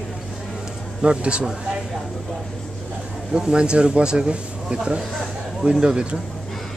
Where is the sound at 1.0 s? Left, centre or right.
Right.